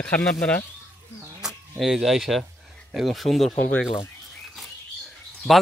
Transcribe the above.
খান না আপনারা? এই যে আইসা একদম সুন্দর ফল পেয়ে গেলাম।